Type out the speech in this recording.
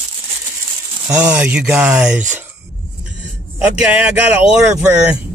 Oh, you guys. Okay, I got an order for